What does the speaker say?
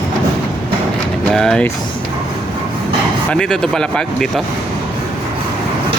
Ayan na guys. Pandito to palapag dito.